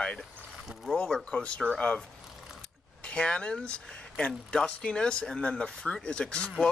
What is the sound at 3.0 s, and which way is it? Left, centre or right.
Speech, centre.